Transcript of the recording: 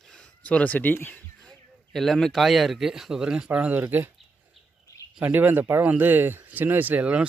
சூறை செடி எல்லாமே காயாக இருக்குது. பாருங்கள், பழம் இருக்குது. கண்டிப்பாக இந்த பழம் வந்து சின்ன வயசில் எல்லோரும்.